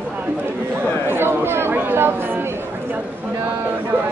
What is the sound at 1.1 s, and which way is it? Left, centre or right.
Chatter, right.